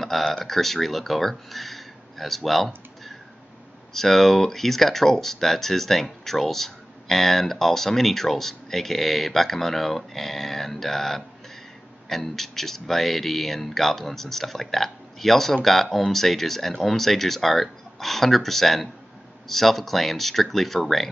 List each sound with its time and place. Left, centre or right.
0.0 s speech: centre